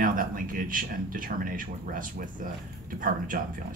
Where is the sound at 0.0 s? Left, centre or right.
Right.